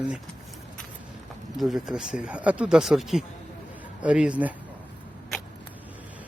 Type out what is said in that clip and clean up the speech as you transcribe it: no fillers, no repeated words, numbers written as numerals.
Дуже красиві. А тут асорті різне.